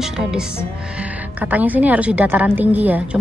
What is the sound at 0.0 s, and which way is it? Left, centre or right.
Music, centre.